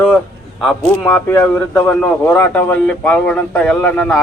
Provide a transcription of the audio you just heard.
ಆ ಭೂ ಮಾಫಿಯಾ ವಿರುದ್ಧವನ್ನು ಹೋರಾಟದಲ್ಲಿ ಪಾಲ್ಗೊಂಡಂತ ಎಲ್ಲ ನನ್ನ.